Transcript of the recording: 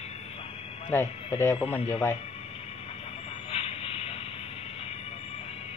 Đây, video của mình vừa quay.